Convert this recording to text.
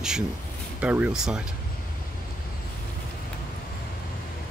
Ancient burial site.